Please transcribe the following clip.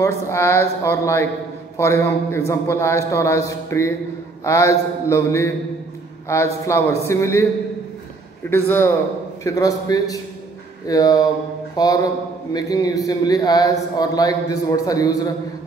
Words as or like. For example, as tall as tree, as lovely as flower. Simile, it is a figure of speech for making you simile as or like. These words are used.